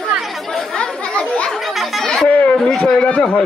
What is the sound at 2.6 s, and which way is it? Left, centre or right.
Speech, left.